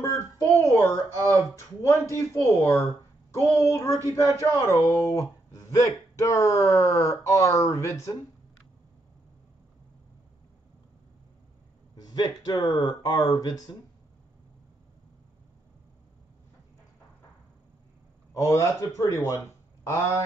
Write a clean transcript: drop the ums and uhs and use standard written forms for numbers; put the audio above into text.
Numbered 4 of 24, gold rookie patch auto, Viktor Arvidsson. Viktor Arvidsson. Oh, that's a pretty one. I